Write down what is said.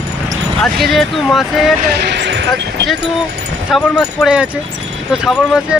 আজকে যেহেতু শ্রাবণ মাস পড়ে গেছে, তো শ্রাবণ মাসের।